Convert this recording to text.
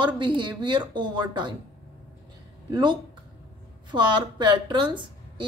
Behavior over time. Look for patterns.